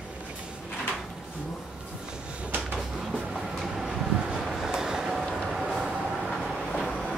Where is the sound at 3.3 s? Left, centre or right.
Centre.